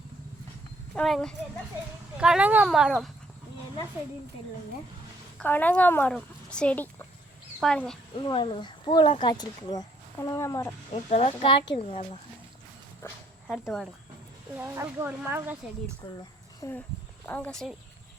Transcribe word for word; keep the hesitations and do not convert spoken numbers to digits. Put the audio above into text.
வாங்க. கனகா மரம். இது என்ன செடின்னு தெரியலங்க. கனகா மரம் செடி பாருங்க. இங்கே பாருங்க, பூவெல்லாம் காய்ச்சிருக்குங்க. கனகா மரம். இப்போதான் காய்க்குதுங்க எல்லாம். அடுத்து வாங்க, அங்கே ஒரு மாங்காய் செடி இருக்குங்க. ம், மாங்காய் செடி.